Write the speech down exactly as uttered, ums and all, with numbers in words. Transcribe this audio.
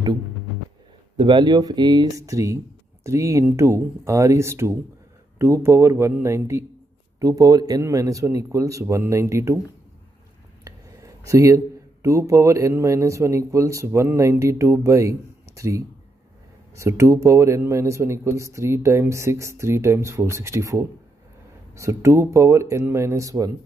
two. The value of A is three, three into R is two, two power one ninety, two power n minus one equals one ninety-two. So here two power n minus one equals one ninety-two by three. So two power n minus one equals three times six, three times four, sixty-four. So two power n minus one.